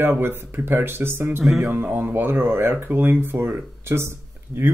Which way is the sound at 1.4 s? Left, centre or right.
Centre.